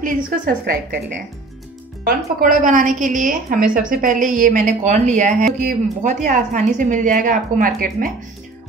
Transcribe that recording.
Please इसको subscribe कर लें। कॉर्न पकौड़ा बनाने के लिए हमें सबसे पहले ये मैंने कॉर्न लिया है, क्योंकि बहुत ही आसानी से मिल जाएगा आपको मार्केट में।